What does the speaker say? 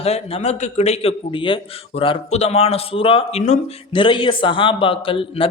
நமக்கு கிடைக்கக்கூடிய ஒரு அற்புதமான சூரா. இன்னும் நிறைய சஹாபாக்கள்.